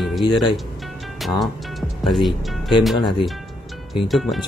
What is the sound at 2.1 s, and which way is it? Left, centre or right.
Speech, centre.